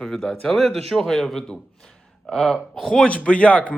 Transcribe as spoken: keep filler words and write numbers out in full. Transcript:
Розповідати. Але до чого я веду? А, хоч би як.